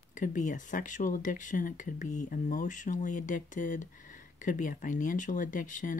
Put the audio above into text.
Could be a sexual addiction. It could be emotionally addicted. Could be a financial addiction.